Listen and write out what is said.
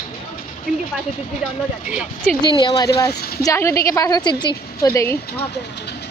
इनके पास है चिज्जी, जाओ लो जाती जाओ। चिज्जी नहीं है हमारे पास, जागृति के पास है चिज्जी, वो देगी। वहाँ पे।